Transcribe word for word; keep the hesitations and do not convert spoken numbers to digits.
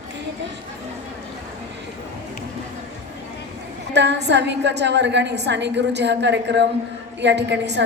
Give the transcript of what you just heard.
आता सहावी कच्या वर्गाने साने गुरुजी हा कार्यक्रम या ठिकाणी.